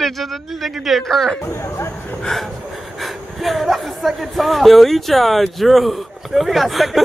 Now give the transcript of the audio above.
Just nigga get curved. Yo, that's the second time. Yo, he tried to drill. Yo, we got second.